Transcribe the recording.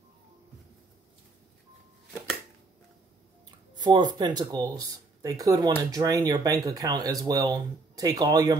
Four of Pentacles. They could want to drain your bank account as well. Take all your